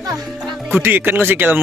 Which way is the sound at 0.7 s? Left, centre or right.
Right.